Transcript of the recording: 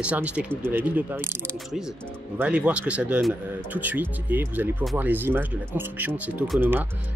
Les services techniques de la ville de Paris qui les construisent. On va aller voir ce que ça donne tout de suite et vous allez pouvoir voir les images de la construction de ces tokonoma.